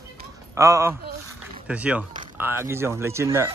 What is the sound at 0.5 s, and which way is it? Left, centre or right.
Speech, centre.